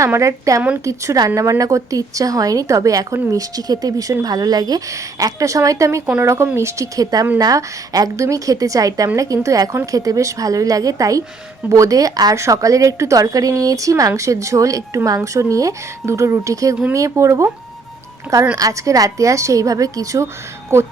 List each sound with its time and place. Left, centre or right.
0.0 s speech: right
18.5 s speech: right